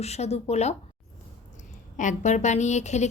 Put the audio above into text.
সুস্বাদু পোলাও। একবার বানিয়ে খেলে।